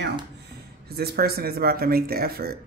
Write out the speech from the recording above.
Because this person is about to make the effort.